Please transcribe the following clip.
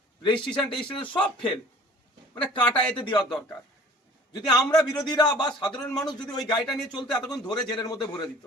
Registration টেজিস্ট্রেশন সব fail, মানে কাটা এতে দেওয়ার দরকার। যদি আমরা বিরোধীরা বা সাধারণ মানুষ যদি ওই গাড়িটা নিয়ে চলতে, এতক্ষণ ধরে জেলের মধ্যে ভরে দিত।